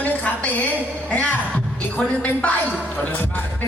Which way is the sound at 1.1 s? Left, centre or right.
Left.